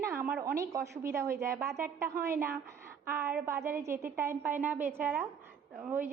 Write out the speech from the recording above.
না আমার অনেক অসুবিধা হয়ে যায়, বাজারটা হয় না, আর বাজারে যেতে টাইম পায় না বেচারা। ওই।